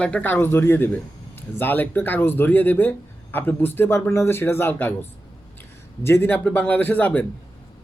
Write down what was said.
একটা কাগজ ধরিয়ে দেবে, জাল একটা কাগজ ধরিয়ে দেবে, আপনি বুঝতে পারবেন না যে সেটা জাল কাগজ। যেদিন আপনি বাংলাদেশে যাবেন,